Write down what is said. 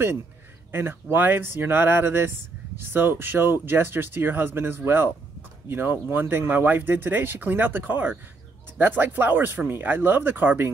And wives, you're not out of this. So show gestures to your husband as well. You know, one thing my wife did today, she cleaned out the car. That's like flowers for me. I love the car being